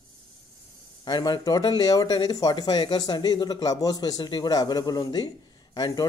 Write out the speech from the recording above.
And మనకి total layout అనేది 45 acres అండి. ఇందులో club house facility కూడా అవైలబుల్ ఉంది. అండ్